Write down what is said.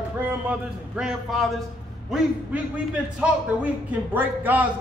Grandmothers and grandfathers. We've been taught that we can break God's